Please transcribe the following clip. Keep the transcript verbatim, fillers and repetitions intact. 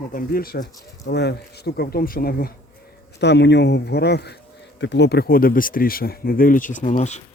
Там більше, але штука в тому, що на, там у нього в горах тепло приходить швидше, не дивлячись на наш.